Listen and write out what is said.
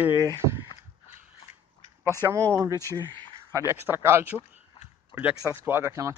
E passiamo invece agli extra calcio, o gli extra squadra, chiamateli.